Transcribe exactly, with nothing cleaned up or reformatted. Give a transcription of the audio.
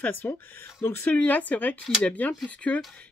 Façon. Donc celui-là, c'est vrai qu'il est bien puisque